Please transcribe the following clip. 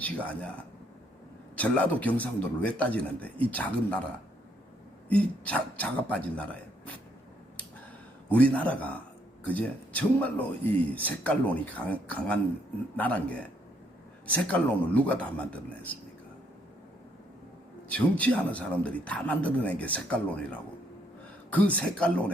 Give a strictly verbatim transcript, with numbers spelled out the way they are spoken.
정치가 아니야. 전라도 경상도를 왜 따지는데? 이 작은 나라, 이 자, 작아 빠진 나라에. 우리나라가 그제 정말로 이 색깔론이 강, 강한 나라인 게 색깔론을 누가 다 만들어냈습니까? 정치하는 사람들이 다 만들어낸 게 색깔론이라고. 그 색깔론에.